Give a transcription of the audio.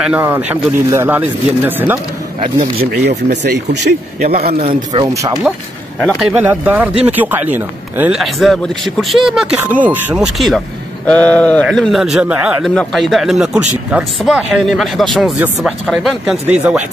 معنا الحمد لله la liste ديال الناس هنا عندنا في الجمعية وفي المسائل كل شيء، يلا غندفعوهم ان شاء الله. على قبل هذا الضرر ديما كيوقع لينا، يعني الأحزاب وداك الشيء كل شيء ما كيخدموش، مشكلة. علمنا الجماعة، علمنا القايده، علمنا كل شيء. هذا الصباح يعني مع 11 ونص ديال الصباح تقريبا كانت دايزه واحد.